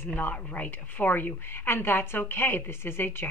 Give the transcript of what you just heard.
Not right for you. And that's okay. This is a